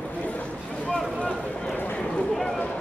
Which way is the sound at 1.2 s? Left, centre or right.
Left.